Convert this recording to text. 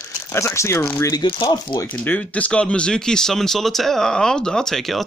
That's actually a really good card for what it can do. Discard Mezuki, summon Solitaire. I'll take it. I'll